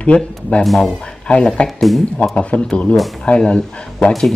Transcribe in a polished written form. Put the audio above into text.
Thuyết về màu hay là cách tính hoặc là phân tử lượng hay là quá trình.